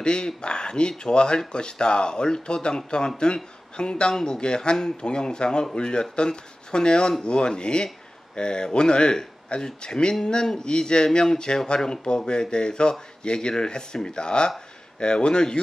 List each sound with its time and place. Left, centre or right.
0.0 s speech: left
4.1 s speech: centre